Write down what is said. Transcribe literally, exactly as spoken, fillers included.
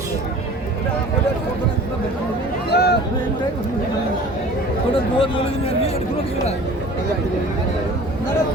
ওটা।